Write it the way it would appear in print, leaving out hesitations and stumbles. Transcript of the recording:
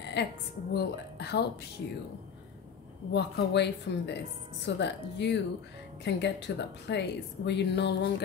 Ex will help you walk away from this so that you can get to the place where you no longer